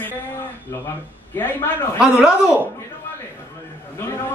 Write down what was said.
Lo va. ¡Que hay mano! ¡Anulado! Que no vale. No.